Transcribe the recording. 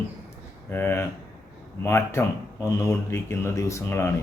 മാറ്റം വന്നുകൊണ്ടിരിക്കുന്ന ദിവസങ്ങളാണ്.